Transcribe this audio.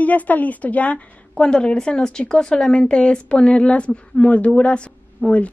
Y ya está listo, ya cuando regresen los chicos solamente es poner las molduras o el